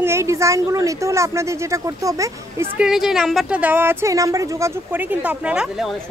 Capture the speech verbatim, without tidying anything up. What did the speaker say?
এই ডিজাইনগুলো নিতে হলে আপনাদের যেটা করতে হবে, স্ক্রিনে যে নাম্বারটা দেওয়া আছে এই নাম্বারে যোগাযোগ করে কিন্তু আপনারা।